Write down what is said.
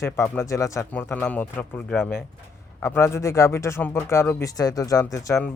পাবনা জেলা চাটমোহর থানা মথুরাপুর গ্রামে। আপনারা যদি গাভীটা সম্পর্কে আরও বিস্তারিত জানতে চান।